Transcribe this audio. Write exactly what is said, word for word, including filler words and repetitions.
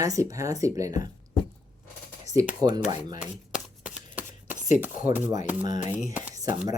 ห้าสิบ ห้าสิบ เลยนะ สิบ คนไหวไหม สิบ คนไหวไหมสำหรับ